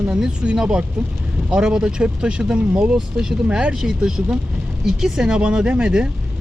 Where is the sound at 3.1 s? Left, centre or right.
Centre.